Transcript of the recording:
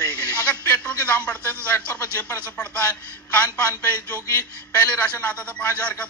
अगर पेट्रोल के दाम बढ़ते हैं तो जाहिर तौर पर जेब पर असर पड़ता है, खान पान पे, जो कि पहले राशन आता था 5,000 का।